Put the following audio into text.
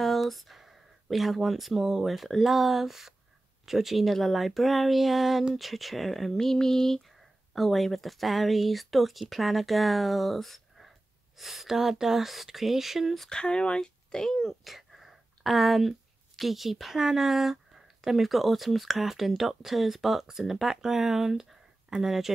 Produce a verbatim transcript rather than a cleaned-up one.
We have Once More with Love, Georgina the Librarian, Chocho and Mimi, Away with the Fairies, Dorky Planner Girls, Stardust Creations Co, I think, um, Geeky Planner. Then we've got Autumn's Craft and Doctor's Box in the background, and then a